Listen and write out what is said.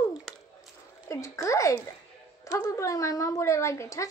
It's good. Probably my mom wouldn't like to touch.